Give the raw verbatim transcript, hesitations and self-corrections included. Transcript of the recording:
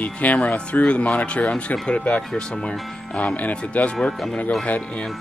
Camera through the monitor. I'm just gonna put it back here somewhere, um, and if it does work, I'm gonna go ahead and